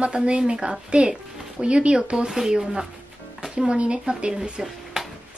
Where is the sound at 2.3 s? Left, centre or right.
Centre.